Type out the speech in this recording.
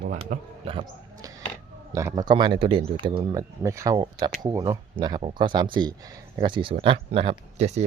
เมื่อวานเนาะนะครับ มันก็มาในตัวเด่นอยู่แต่มันไม่เข้าจับคู่เนาะนะครับผมก็ 34 แล้วก็ 40อ่ะนะครับ 74